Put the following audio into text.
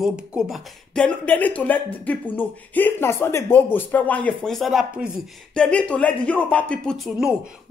Go back. They need to let the people know. If na Sunday Igboho go spend 1 year for inside that prison, they need to let the Yoruba people to know.